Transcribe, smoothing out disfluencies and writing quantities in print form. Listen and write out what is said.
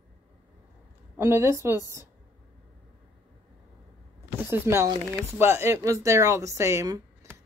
Oh no, this is Melanie's, but they're all the same.